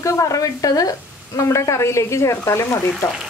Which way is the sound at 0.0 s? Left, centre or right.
Left.